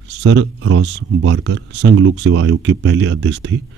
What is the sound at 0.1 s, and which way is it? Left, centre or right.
Speech, right.